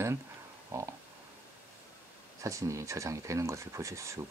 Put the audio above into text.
사진이 저장이 되는 것을 보실 수.